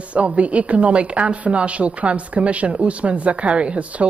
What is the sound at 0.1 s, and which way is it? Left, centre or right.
Speech, right.